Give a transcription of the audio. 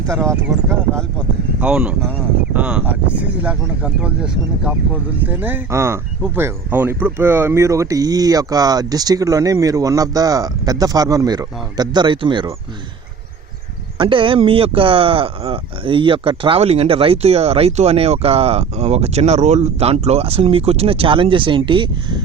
తర్వాత కూడా రాలిపోతాయి. అవును. ఆ డిసీజ్ లేకుండా కంట్రోల్ చేసుకుని కాపు వదిలితేనే ఉపయోగం. అవును. ఇప్పుడు మీరు ఒకటి ఈ యొక్క డిస్ట్రిక్ట్లోనే మీరు one of the పెద్ద ఫార్మర్, మీరు పెద్ద రైతు మీరు. అంటే మీ యొక్క ఈ యొక్క ట్రావెలింగ్ అంటే రైతు అనే ఒక చిన్న రోల్ దాంట్లో అసలు మీకు వచ్చిన ఛాలెంజెస్ ఏంటి?